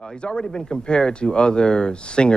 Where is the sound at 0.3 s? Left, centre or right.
Left.